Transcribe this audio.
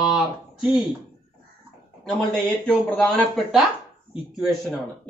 RT. നമ്മളുടെ ഏറ്റവും പ്രധാനപ്പെട്ട ഇക്വേഷൻ ആണ്.